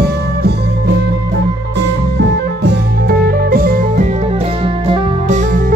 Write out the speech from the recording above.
(no speech)